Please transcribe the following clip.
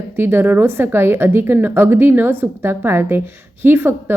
व्यक्ती दररोज सकाळी अगदी न चुकता पाळते. ही फक्त.